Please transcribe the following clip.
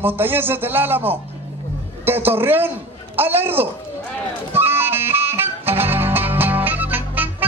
Montañeses del Álamo, de Torreón a Lerdo.